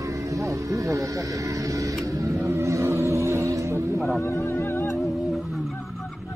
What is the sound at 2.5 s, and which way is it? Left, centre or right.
Roaring cats, right.